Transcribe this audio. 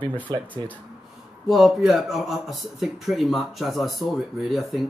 Been reflected? Well, yeah, I think pretty much as I saw it, really. I think.